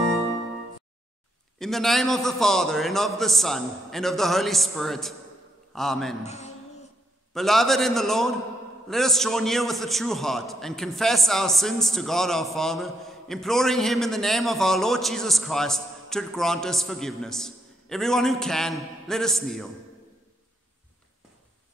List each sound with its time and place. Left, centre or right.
1.6 s a man's voice: centre
6.2 s speech: centre
7.3 s a man's voice: centre